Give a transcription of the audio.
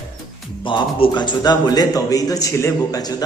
বাপ বোকাচোদা হলে তবেই তো ছেলে বোকাচোদা।